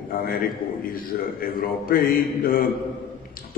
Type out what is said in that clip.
Ameriku iz Evrope i